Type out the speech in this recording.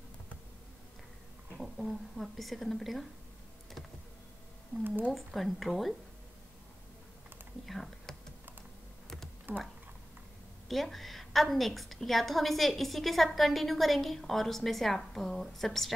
ओ, वापस से करना पड़ेगा, मूव कंट्रोल यहाँ पे वाई, क्लियर। अब नेक्स्ट या तो हम इसे इसी के साथ कंटिन्यू करेंगे और उसमें से आप सब्सट्रैक्ट।